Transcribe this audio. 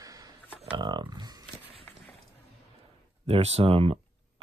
There's some